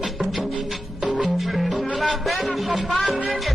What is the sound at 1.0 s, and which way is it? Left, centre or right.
Music, centre.